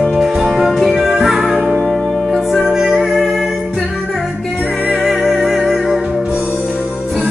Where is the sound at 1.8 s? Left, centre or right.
Centre.